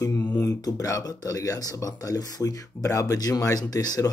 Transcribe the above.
Muito braba, tá ligado? Essa batalha foi braba demais no terceiro.